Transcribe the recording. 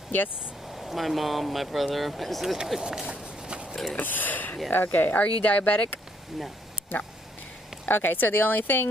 Yes. My mom, my brother, my sister. Kidding. Yes. Okay. Are you diabetic? No. No. Okay, so the only thing